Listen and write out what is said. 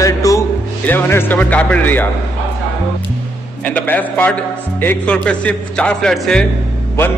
To 1100 square feet carpet area. And the best part, एक floor पे सिर्फ चार फ्लैट है, 1।